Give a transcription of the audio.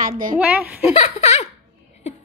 Ué?